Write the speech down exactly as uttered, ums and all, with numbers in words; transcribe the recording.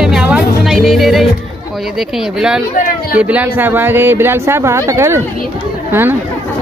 में आवाज़ सुनाई नहीं दे रही। और ये देखें ये बिलाल, ये बिलाल साहब आ गए। बिलाल साहब हाथ कर, है ना।